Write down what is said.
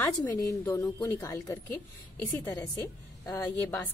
आज मैंने इन दोनों को निकाल करके इसी तरह से ये बास्केट।